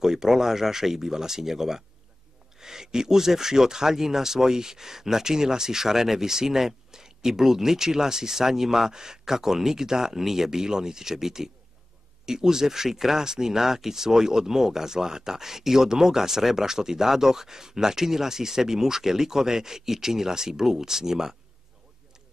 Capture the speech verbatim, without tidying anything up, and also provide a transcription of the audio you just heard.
Koji prolažaše i bivala si njegova. I uzevši od haljina svojih, načinila si šarene visine i bludničila si sa njima kako nigda nije bilo niti će biti. I uzevši krasni nakit svoj od moga zlata i od moga srebra što ti dadoh, načinila si sebi muške likove i činila si blud s njima.